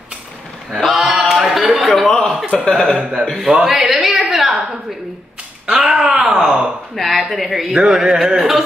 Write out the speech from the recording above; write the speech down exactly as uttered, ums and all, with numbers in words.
Ah, it didn't come off. Well, Wait, let me rip it off completely. Ow! Nah, it didn't hurt you. Dude, it hurt.